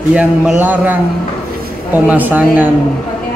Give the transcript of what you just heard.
Yang melarang pemasangan.